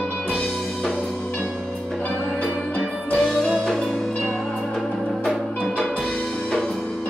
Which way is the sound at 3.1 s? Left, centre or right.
Centre.